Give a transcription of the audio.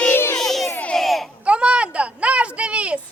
Команда, наш девіз!